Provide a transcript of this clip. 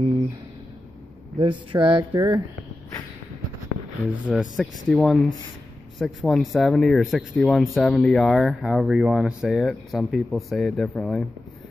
This tractor is a 6170 or 6170R, however you want to say it. Some people say it differently.